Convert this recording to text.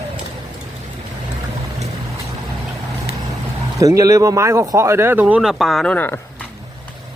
ถึงอย่าลืมเอาไม้เคาะๆเด้อตรงนู้นนะป่านู้นน่ะ